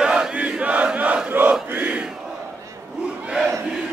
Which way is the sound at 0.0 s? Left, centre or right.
Centre.